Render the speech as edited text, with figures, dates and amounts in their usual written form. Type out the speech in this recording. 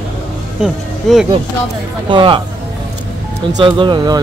Really good. Look at that. Inside's looking really